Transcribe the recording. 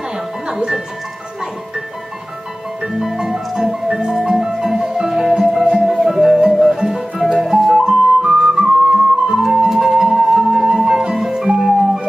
엄마 웃어보세요. Smile.